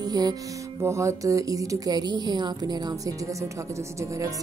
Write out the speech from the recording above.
हैं, बहुत easy to carry हैं, आप इन्हें आराम से एक जगह से उठा के दूसरी जगह रख।